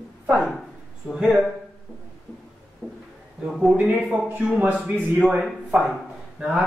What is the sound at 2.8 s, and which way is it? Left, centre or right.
Speech, centre.